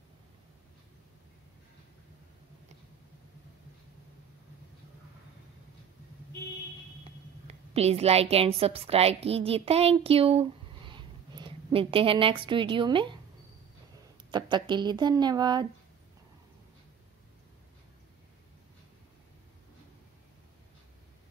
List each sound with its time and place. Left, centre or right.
7.4 s a woman's voice: centre
14.3 s speech: centre